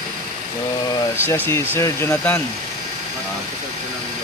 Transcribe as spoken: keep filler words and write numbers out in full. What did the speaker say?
So siya si Sir Jonathan. Ah.